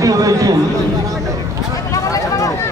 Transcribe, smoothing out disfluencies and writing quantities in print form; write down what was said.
हुई टीम।